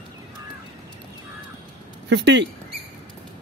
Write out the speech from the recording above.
50.